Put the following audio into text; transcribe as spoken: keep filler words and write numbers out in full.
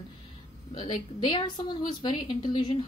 Like they are someone who is very intelligent.